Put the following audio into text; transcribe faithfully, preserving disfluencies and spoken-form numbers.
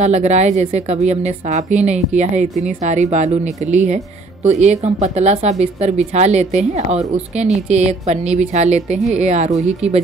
लग रहा है जैसे कभी हमने साफ़ ही नहीं किया है, इतनी सारी बालू निकली है। तो एक हम पतला सा बिस्तर बिछा लेते हैं और उसके नीचे एक पन्नी बिछा लेते हैं। ये आरोही की।